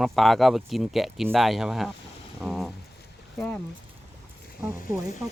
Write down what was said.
น้ำปลาก็ไปกินแกะกินได้ใช่ไหมฮะอ๋อ แก้ม ข้าวสวยข้าว